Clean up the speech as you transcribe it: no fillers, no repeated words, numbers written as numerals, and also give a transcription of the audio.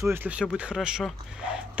Если все будет хорошо.